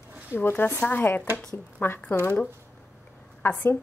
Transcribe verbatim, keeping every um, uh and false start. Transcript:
E vou traçar a reta aqui, marcando a cintura.